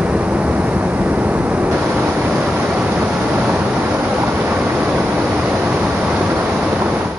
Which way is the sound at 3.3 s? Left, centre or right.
Right.